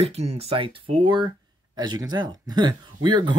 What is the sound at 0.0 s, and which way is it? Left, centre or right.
Speech, right.